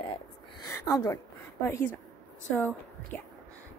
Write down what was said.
I'm Jordan, but he's not. So, yeah.